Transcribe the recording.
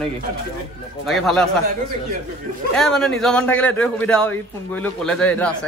নেকি? বাকী ভালে আছা? মানে নিজৰ মানুহ থাকিলে এইটোৱে সুবিধা হয়, ই ফোন কৰিলেও ক'লে যে এতিয়া আছে।